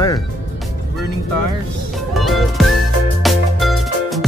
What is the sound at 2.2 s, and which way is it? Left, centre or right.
Music, centre.